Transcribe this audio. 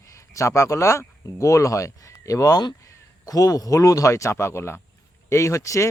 চাঁপা কলা গোল হয় এবং খুব হলুদ হয় চাঁপা কলা। এই হচ্ছে।